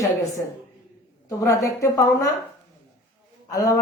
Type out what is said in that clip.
গেছেন, তোমরা দেখতে পাও না? আল্লামা।